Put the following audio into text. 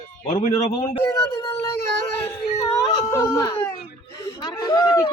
বড় বোনের অপমান। চিরদিনের লেগে হারাইছি। বৌমা, আর কান্নাকাটি।